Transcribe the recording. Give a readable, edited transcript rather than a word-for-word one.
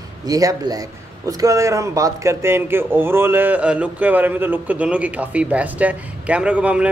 ये है ब्लैक। उसके बाद अगर हम बात करते हैं इनके ओवरऑल लुक के बारे में, तो लुक दोनों की काफ़ी बेस्ट है। कैमरा के मामले।